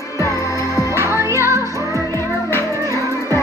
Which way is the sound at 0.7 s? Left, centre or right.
Right.